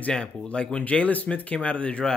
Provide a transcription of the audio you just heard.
Example, like when Jalen Smith came out of the draft.